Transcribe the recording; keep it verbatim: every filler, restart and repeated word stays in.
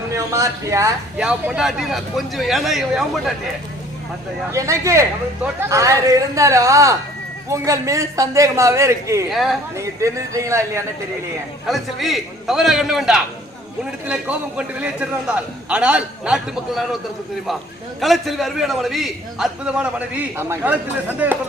மாட்டியா? என் பொண்டாட்டி நான் கொஞ்சம், ஏன்னா இவன் என் பொண்டாட்டி பார்த்தாயா? எனக்கு நமது தோட்டத்தில் ஆயிரம் இருந்தாலும் உங்கள் மீது சந்தேகமாவே இருக்கு. ஏன்? நீங்க தெரிஞ்சுட்டீங்களா இல்லையான்னு தெரியலையே. கலைச்செல்வி, தவறாக எண்ண வேண்டாம். உன்னிடத்திலே கோபம் கொண்டு வெளியே சென்றிருந்தால், ஆனால் நாட்டு மக்கள் நான் ஒருத்தருக்கு தெரியுமா? கலைச்செல்வி அருமையான மனைவி, அற்புதமான மனைவி. ஆமாங்க. களத்திலே சந்தேகம்.